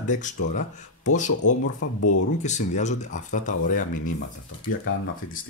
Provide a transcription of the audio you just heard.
Αντέξει τώρα πόσο όμορφα μπορούν και συνδυάζονται αυτά τα ωραία μηνύματα τα οποία κάνουμε αυτή τη στιγμή.